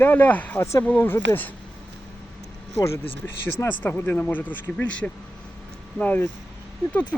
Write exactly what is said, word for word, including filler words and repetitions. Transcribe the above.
Ляля, а це було вже десь теж десь шістнадцята година, може, трошки більше навіть. І тут.